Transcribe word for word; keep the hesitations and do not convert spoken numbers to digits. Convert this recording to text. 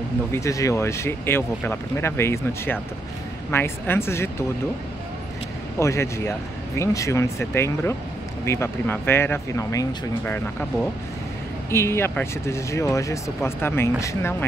No vídeo de hoje eu vou pela primeira vez no teatro. Mas antes de tudo, hoje é dia vinte e um de setembro, viva a primavera, finalmente o inverno acabou. E a partir do dia de hoje, supostamente, não é